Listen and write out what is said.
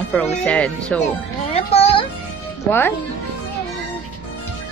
Frozen. So, what?